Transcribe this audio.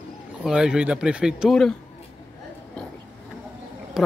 Colégio aí da prefeitura.